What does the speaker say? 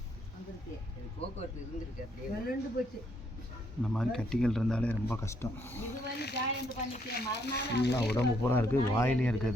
போக்குவரத்து இருந்திருக்கு அப்படியே. இந்த மாதிரி கட்டிகள் இருந்தாலே ரொம்ப கஷ்டம். ஃபுல்லாக உடம்பு பூரா இருக்குது, வாயிலையும் இருக்குது.